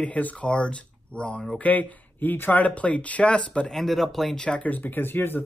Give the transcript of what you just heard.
His cards wrong, okay? He tried to play chess, but ended up playing checkers because here's the